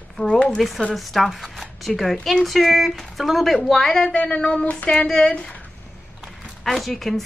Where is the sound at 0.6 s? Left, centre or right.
Centre.